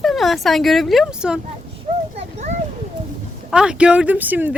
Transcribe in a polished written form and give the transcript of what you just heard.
Ama sen görebiliyor musun? Bak şurada görmüyor musun? Ah, gördüm şimdi.